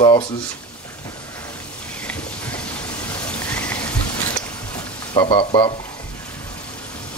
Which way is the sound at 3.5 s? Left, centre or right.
Centre.